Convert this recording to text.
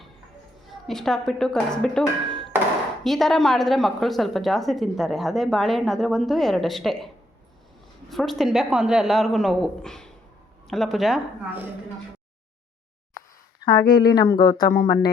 ಇಷ್ಟು ಹಾಕ್ಬಿಟ್ಟು ಕಲಿಸ್ಬಿಟ್ಟು ಈ ಥರ ಮಾಡಿದ್ರೆ ಮಕ್ಕಳು ಸ್ವಲ್ಪ ಜಾಸ್ತಿ ತಿಂತಾರೆ. ಅದೇ ಬಾಳೆಹಣ್ಣಾದರೆ ಒಂದು ಎರಡಷ್ಟೇ. ಫ್ರೂಟ್ಸ್ ತಿನ್ನಬೇಕು ಅಂದರೆ ಎಲ್ಲರಿಗೂ ನೋವು ಅಲ್ಲ ಪೂಜಾ? ಹಾಗೆ ಇಲ್ಲಿ ನಮ್ಮ ಗೌತಮ ಮೊನ್ನೆ.